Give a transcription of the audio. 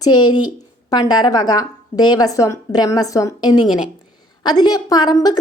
ചേരി, പണ്ടാരവക, ദേവസ്വം, ബ്രഹ്മസ്വം എന്നിങ്ങനെ. അതിൽ പറമ്പ്